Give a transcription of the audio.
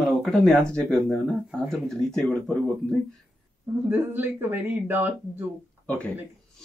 మనం ఒకటని ఆన్సర్ చెప్పేది ఏమన్నా? ఆన్సర్ కొంచెం లీక్ చేయకూడదు, పరుగు పోతుంది. This is like a very dark joke. Okay. Like.